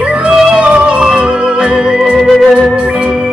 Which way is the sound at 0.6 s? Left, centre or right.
Right.